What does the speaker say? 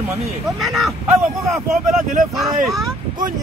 Mami ye. O mɛnna. Ayiwa, ko k'a fɔ aw bɛɛ lajɛlen fana ye ko.